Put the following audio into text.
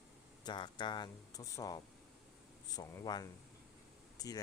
จากการทดสอบ 2 วันที่